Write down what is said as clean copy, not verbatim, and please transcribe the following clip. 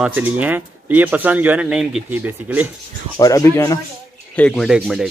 वहाँ से लिए हैं। तो ये पसंद जो है ना नईम की थी बेसिकली। और अभी जो है ना एक मिनट।